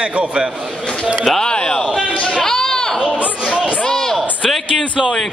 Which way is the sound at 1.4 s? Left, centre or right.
Left.